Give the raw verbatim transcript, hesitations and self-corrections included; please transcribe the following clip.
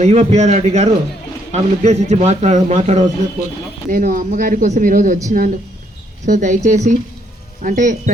EO పిఆర్ఆర్డి గారు ఆమెను ఉద్దేశించి మాట్లాడ మాట్లాడవలసిందిగా కోరుతున్నాం. నేను అమ్మగారి కోసం ఈరోజు వచ్చినాను. సో దయచేసి అంటే.